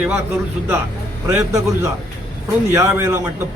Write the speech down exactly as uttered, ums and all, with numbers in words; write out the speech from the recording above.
सेवा करून सुद्धा, प्रयत्न करू सुद्धा. म्हणून या वेळेला म्हटलं.